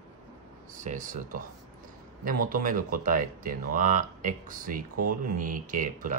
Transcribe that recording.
整数と。で、求める答えっていうのは、x イコール 2k プラ